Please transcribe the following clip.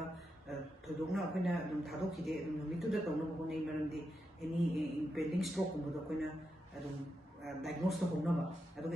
ꯊꯣꯏꯗꯣꯛꯅ ꯑꯩꯈꯣꯏꯅ ꯑꯗꯨꯝ ꯊꯥꯗꯣꯛꯈꯤꯗꯦ, ꯑꯗꯨꯝ ꯅꯨꯃꯤꯠꯇꯨꯗ ꯇꯧꯅꯕ ꯍꯣꯠꯅꯩ, ꯃꯔꯝꯗꯤ ꯑꯦꯅꯤ ꯏꯝꯄꯦꯟꯗꯤꯡ ꯁ꯭ꯇ꯭ꯔꯣꯛꯀꯨꯝꯕꯗꯣ ꯑꯩꯈꯣꯏꯅ ꯑꯗꯨꯝ ꯗꯥꯏꯒꯅꯣꯁ ꯇꯧꯍꯧꯅꯕ ꯑꯗꯨꯒ꯫